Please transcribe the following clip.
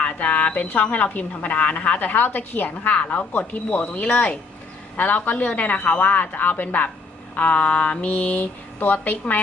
จะเป็นช่องให้เราพิมพ์ธรรมดานะคะ แต่ถ้าเราจะเขียนค่ะเราก็กดที่บวกตรงนี้เลย แล้วเราก็เลือกได้นะคะว่าจะเอาเป็นแบบ มีตัวติ๊กไหม